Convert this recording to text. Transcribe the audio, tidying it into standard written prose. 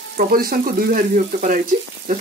ପ୍ରପୋଜିସନକୁ ଦୁଇ ଭାଗରେ ବିଭକ୍ତ କରାଯାଇଛି।